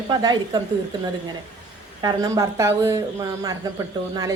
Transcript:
അതായിരിക്കാം തീർക്കുന്നത് ഇങ്ങനെ. കാരണം ഭർത്താവ് മരണപ്പെട്ടു, 4-5.